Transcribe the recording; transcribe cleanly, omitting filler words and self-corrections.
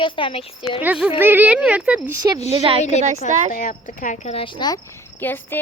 Göstermek istiyorum. Biraz hızlı yürüyelim yoksa düşebilir Şöyle bir arkadaşlar. pasta yaptık arkadaşlar. Göster.